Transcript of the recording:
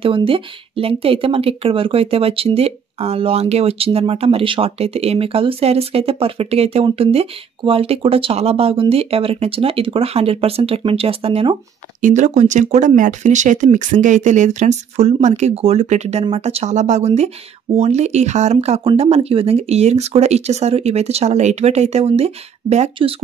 ఉంది. లెంగ్త్ అయితే మనకి ఇక్కడ వరకు అయితే వచ్చింది. లాంగే వచ్చిందనమాట, మరి షార్ట్ అయితే ఏమీ కాదు. శారీస్కి అయితే పర్ఫెక్ట్గా అయితే ఉంటుంది. క్వాలిటీ కూడా చాలా బాగుంది. ఎవరికి నచ్చినా ఇది కూడా 100% రికమెండ్ చేస్తాను నేను. ఇందులో కొంచెం కూడా మ్యాట్ ఫినిష్ అయితే మిక్సింగ్ అయితే లేదు ఫ్రెండ్స్. ఫుల్ మనకి గోల్డ్ ప్లేటెడ్ అనమాట. చాలా బాగుంది. ఓన్లీ ఈ హారం కాకుండా మనకి ఈ విధంగా ఇయర్ రింగ్స్ కూడా ఇచ్చేసారు. ఇవైతే చాలా లైట్ వెయిట్ అయితే ఉంది. బ్యాక్ చూసుకుంటే.